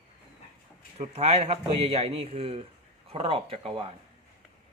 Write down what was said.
สุดท้ายนะครับตัวใหญ่ ๆ นี่คือครอบจักรวาล